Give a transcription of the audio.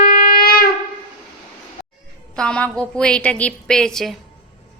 তো আমার গপু এইটা গিফট পেয়েছে।